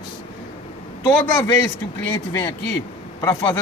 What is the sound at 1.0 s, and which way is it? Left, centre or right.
A man's voice, centre.